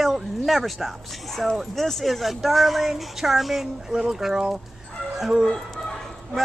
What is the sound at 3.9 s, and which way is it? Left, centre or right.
Speech, centre.